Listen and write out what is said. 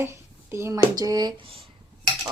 ती म्हणजे.